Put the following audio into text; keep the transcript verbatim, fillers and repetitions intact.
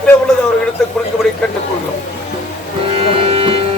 உள்ளது அவர்களிடத்தை கொடுக்கும்படி கேட்டுக்கொள்கிறோம்.